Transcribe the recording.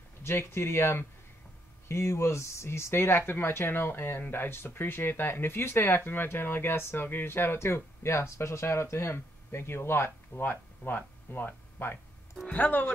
Jake TDM. He stayed active in my channel, and I just appreciate that. And if you stay active in my channel, I guess I'll give you a shout out too. Yeah, special shout out to him. Thank you a lot, a lot, a lot, a lot. Bye. Hello.